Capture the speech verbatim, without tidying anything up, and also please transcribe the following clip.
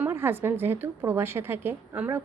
আমার হাজব্যান্ড যেহেতু প্রবাসে থাকে, আমরা।